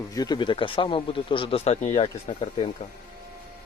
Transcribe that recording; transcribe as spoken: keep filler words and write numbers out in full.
В Ютубі така сама буде, теж достатньо якісна картинка.